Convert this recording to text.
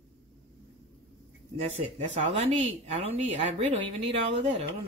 That's it. That's all I need. I really don't even need all of that. I don't know.